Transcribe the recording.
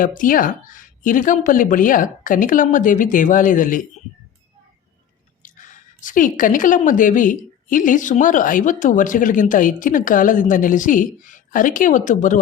ವ್ಯಾಪ್ತಿಯ ಇರಗಂಪಲ್ಲಿ ಬಳಿಯ ಕನಿಕಲಮ್ಮ ದೇವಿ ದೇವಾಲಯದಲ್ಲಿ. ಶ್ರೀ ಕನಿಕಲಮ್ಮ ದೇವಿ ಇಲ್ಲಿ ಸುಮಾರು 50 ವರ್ಷಗಳಿಗಿಂತ ಹೆಚ್ಚಿನ ಕಾಲದಿಂದ ನೆಲೆಸಿ ಹರಕೆ ಹೊತ್ತು ಬರುವ.